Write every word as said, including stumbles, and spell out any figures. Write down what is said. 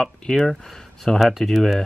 Up here, so I had to do a